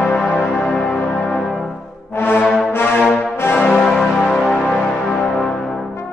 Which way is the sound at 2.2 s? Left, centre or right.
Left.